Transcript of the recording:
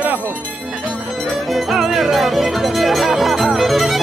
Carajo. ¡Ah, mierda!